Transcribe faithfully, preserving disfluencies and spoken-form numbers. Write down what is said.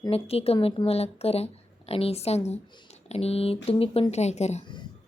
नक्की कमेंट मला करा आणि सांगा आणि तुम्ही पण ट्राय करा.